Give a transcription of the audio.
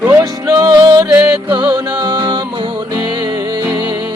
প্রশ্ন রেখো না মনে।